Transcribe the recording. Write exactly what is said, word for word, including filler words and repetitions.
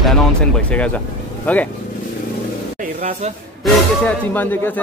बिहान unseen भइसकेको छ। Okay, हेरिरहेछ। ए के छ चिम्पान्जी, के छ?